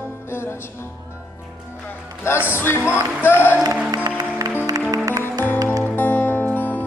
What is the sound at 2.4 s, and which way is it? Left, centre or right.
Music, left.